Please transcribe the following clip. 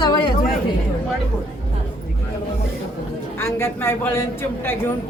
अंगात नाही बळण चिमटा घेऊन.